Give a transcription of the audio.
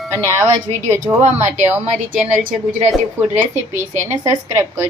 અને આવા જ વિડીયો જોવા માટે અમારી ચેનલ છે ગુજરાતી ફૂડ રેસિપીસ, એને સબસ્ક્રાઈબ કરજો.